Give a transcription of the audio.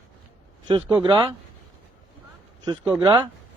Wszystko gra? Wszystko gra?